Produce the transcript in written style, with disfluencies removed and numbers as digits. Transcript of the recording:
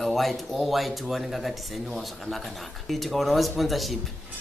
White, all white, vanenge akadhisainiwa zvakanaka naka. Tikaonawo sponsorship.